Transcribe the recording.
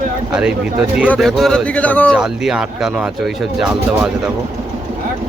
আর এই ভিতর দিয়ে দেখো সব জাল দিয়ে আটকানো আছে, ওই সব জাল দেওয়া আছে দেখো।